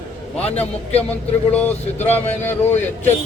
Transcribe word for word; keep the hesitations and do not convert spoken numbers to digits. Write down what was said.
ಮಾನ್ಯ ಮುಖ್ಯಮಂತ್ರಿಗಳು ಸಿದ್ದರಾಮಯ್ಯನವರು. ಎಚ್ಚೆತ್ತು.